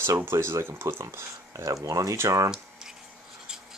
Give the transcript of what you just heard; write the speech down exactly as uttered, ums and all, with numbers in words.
Several places I can put them. I have one on each arm.